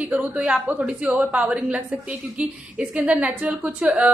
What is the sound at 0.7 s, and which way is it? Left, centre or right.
A woman's voice, right.